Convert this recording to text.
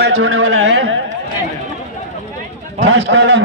Match होने वाला है। First column.